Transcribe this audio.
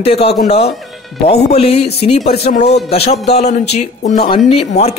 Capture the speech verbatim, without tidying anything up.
అంతేకాకుండా బాహుబలి సినీ పరిశ్రమలో దశాబ్దాల నుంచి ఉన్న అన్ని మార్కెట్.